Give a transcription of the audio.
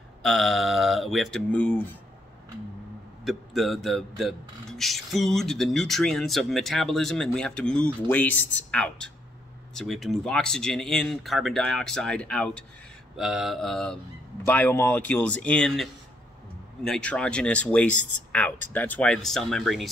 We have to move the food, the nutrients of metabolism, and we have to move wastes out. So we have to move oxygen in, carbon dioxide out, biomolecules in, nitrogenous wastes out. That's why the cell membrane is